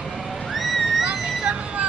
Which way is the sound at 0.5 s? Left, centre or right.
Centre.